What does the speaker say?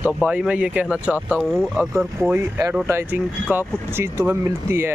तो भाई मैं ये कहना चाहता हूँ, अगर कोई एडवर्टाइजिंग का कुछ चीज़ तुम्हें मिलती है।